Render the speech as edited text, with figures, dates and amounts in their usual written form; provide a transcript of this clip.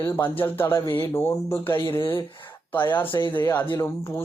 மஞ்சள் தடவி நோன்பு கயிறு தயார் செய்து அதிலும்.